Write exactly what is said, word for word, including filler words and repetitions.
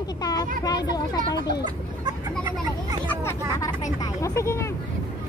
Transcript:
Kita Friday o Saturday. Dali, dali. Eh, nga kita para friend tayo. O sige nga.